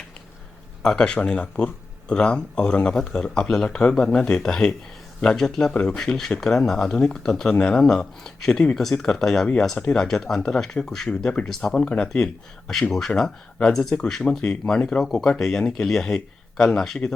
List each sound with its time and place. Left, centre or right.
0.8 s speech: centre